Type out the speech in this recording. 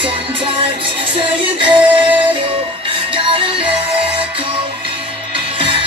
Sometimes saying, "Hey, gotta let go."